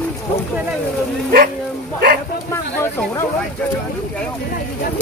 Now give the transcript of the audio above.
Cái này bọn nó có mang vơ sổ đâu.